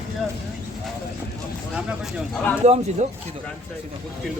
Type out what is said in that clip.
આમ સીધો.